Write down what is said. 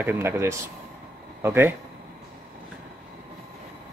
Like this. Okay.